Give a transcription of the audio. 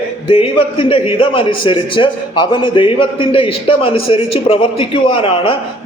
ദൈവത്തിന്റെ ഹിതമനുസരിച്ച്, അവന് ദൈവത്തിന്റെ ഇഷ്ടമനുസരിച്ച് പ്രവർത്തിക്കുവാനാണ്.